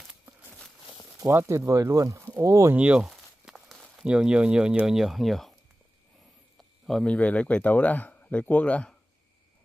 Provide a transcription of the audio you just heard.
Quá tuyệt vời luôn. Ô, nhiều. Nhiều nhiều nhiều nhiều nhiều nhiều. Rồi mình về lấy quẩy tấu đã, lấy cuốc đã.